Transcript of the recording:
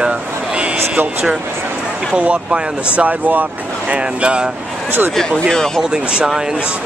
Sculpture. People walk by on the sidewalk, and usually people here are holding signs.